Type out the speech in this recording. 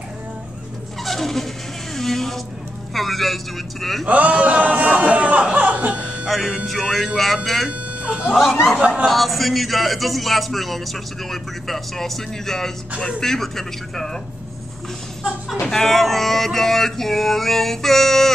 How are you guys doing today? Are you enjoying lab day? I'll sing you guys, it doesn't last very long, it starts to go away pretty fast, so I'll sing you guys my favorite chemistry carol. Paradichlorobenzene.